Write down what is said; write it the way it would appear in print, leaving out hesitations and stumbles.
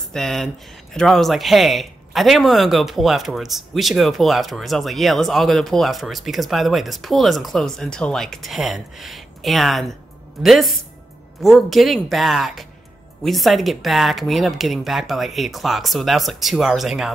Then Eduardo was like, hey, I think I'm going to go pool afterwards. We should go to pool afterwards. I was like, yeah, let's all go to pool afterwards. Because by the way, this pool doesn't close until like 10. And this, we're getting back. We decided to get back, and we ended up getting back by like 8 o'clock. So that was like 2 hours of hanging out.